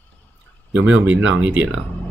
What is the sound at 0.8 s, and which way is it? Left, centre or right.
Speech, right.